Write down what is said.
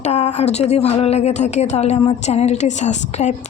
আর যদি ভালো লেগে থাকে তাহলে আমার চ্যানেলটি সাবস্ক্রাইব।